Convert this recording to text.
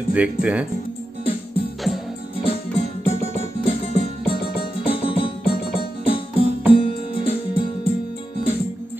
देखते हैं।